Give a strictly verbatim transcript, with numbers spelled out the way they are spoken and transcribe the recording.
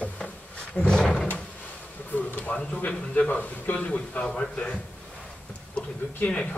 그, 그 만족의 존재가 느껴지고 있다고 할 때 보통 느낌의